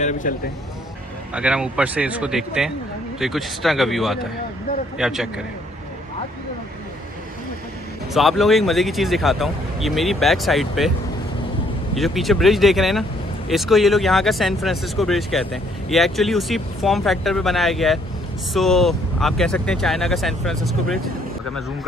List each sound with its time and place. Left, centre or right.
0.0 s speech: left
1.3 s speech: centre
8.1 s speech: centre
11.9 s speech: centre